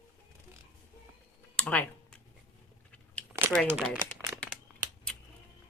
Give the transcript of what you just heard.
Okay. Try nyo, guys.